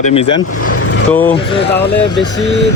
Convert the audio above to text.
মিজান। তো তাহলে বেশি।